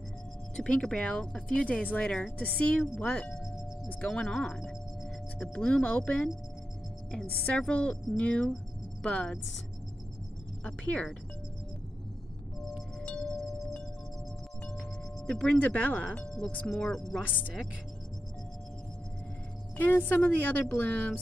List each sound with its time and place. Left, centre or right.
0.6 s speech: centre
7.4 s speech: centre
10.6 s speech: centre
15.2 s speech: centre
16.3 s speech: centre
19.8 s speech: left